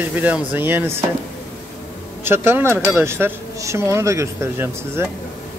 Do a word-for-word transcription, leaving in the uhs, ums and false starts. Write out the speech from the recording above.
Bilyamızın yenisi. Çatalın arkadaşlar. Şimdi onu da göstereceğim size.